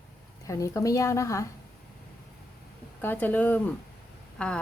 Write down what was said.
แถวนี้ก็ไม่ยากนะคะ ก็จะเริ่ม